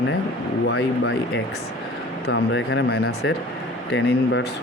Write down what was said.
Y by x. তো আমরা এখানে মাইনাসের টেন ইনভার্স।